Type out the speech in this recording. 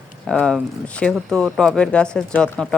সেহেতু টবের গাছের যত্নটা।